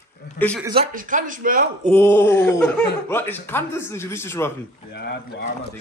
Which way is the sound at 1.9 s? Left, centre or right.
Centre.